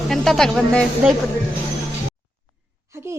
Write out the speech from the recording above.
ಎಂತ ತಗೊಬಂದೆ? ದೈಪುರಿ. ಹಾಗೆ.